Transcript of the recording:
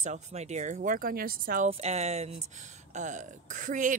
Yourself, my dear. Work on yourself and create.